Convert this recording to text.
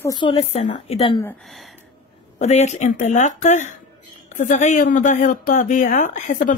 فصول السنة. إذا وضعية الانطلاق، تتغير مظاهر الطبيعة حسب.